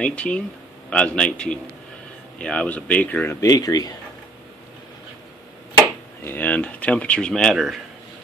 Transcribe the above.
19? I was 19. Yeah, I was a baker in a bakery. And temperatures matter.